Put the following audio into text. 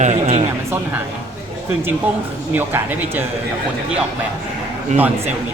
คือจริงๆอ่ะมันส้นหาย คือจริงๆโป้งมีโอกาสได้ไปเจอกับคนที่ออกแบบตอน sales.